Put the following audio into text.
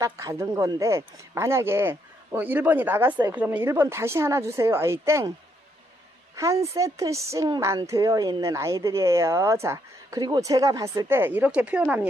딱 가는 건데, 만약에 1번이 나갔어요. 그러면 1번 다시 하나 주세요. 아이 땡. 한 세트씩만 되어 있는 아이들이에요. 자, 그리고 제가 봤을 때 이렇게 표현합니다.